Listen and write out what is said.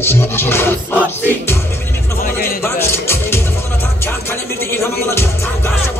Kalem bir de ilham alınacak.